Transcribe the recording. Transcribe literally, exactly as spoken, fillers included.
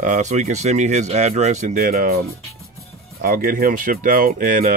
Uh, so he can send me his address, and then um, I'll get him shipped out. And uh,